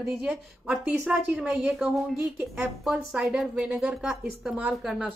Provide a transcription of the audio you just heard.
दीजिए। और तीसरा चीज मैं ये कहूंगी कि Apple cider vinegar का इस्तेमाल करना।